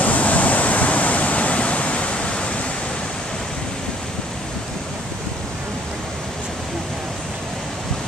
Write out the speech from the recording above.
(no speech)